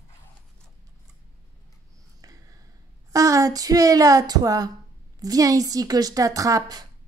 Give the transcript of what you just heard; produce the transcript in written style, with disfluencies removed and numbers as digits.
Ah, tu es là, toi. Viens ici que je t'attrape.